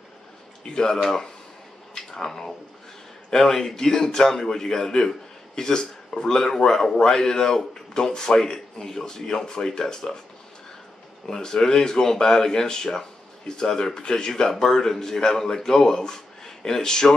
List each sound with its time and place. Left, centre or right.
0.7 s speech: left
2.0 s speech: centre
11.2 s speech: centre